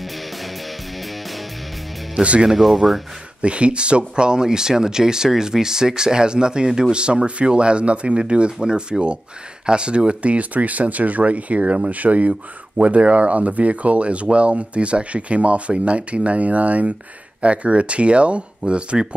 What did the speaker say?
This is going to go over the heat soak problem that you see on the J-Series V6. It has nothing to do with summer fuel. It has nothing to do with winter fuel. It has to do with these three sensors right here. I'm going to show you where they are on the vehicle as well. These actually came off a 1999 Acura TL with a